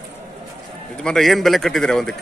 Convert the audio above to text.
ಯಜಮಾನ್ರೆ, ಏನ್ ಬೆಲೆ ಕಟ್ಟಿದ್ದೀರಾ ಒಂದಕ್ಕೆ?